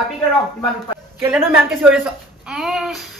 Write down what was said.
ৰ, ইমান উৎপাত। কেলেনো ইমানকে চিঞৰি আছ?